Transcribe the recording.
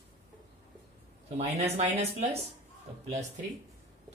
तो minus minus plus, तो +3।